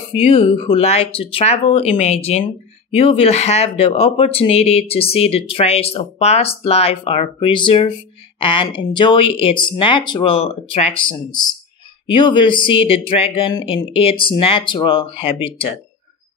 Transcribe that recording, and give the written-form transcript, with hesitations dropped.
You who like to travel, imagine you will have the opportunity to see the trace of past life are preserved and enjoy its natural attractions. You will see the dragon in its natural habitat.